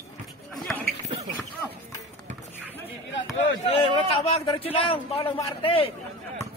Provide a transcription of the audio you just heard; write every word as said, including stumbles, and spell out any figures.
Good. Eh, walang tawag, diretso lang. Bawal lang maarte.